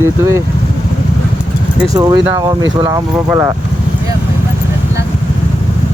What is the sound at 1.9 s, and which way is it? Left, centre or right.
Speech, centre.